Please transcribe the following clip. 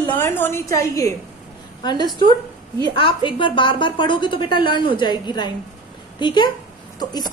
Learn होनी चाहिए, understood? ये आप एक बार बार बार पढ़ोगे तो बेटा लर्न हो जाएगी राइम, ठीक है? तो इसको।